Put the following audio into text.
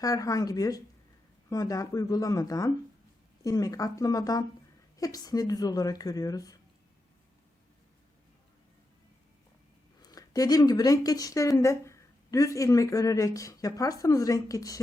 Herhangi bir model uygulamadan, ilmek atlamadan hepsini düz olarak örüyoruz. Dediğim gibi renk geçişlerinde düz ilmek örerek yaparsanız renk geçişini.